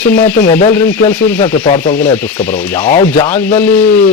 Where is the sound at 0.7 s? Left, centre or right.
Centre.